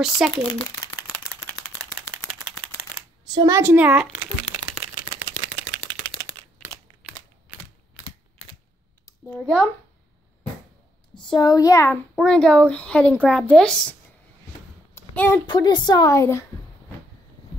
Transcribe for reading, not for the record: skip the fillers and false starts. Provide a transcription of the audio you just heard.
Second. So imagine that. There we go. So yeah, we're gonna go ahead and grab this and put it aside.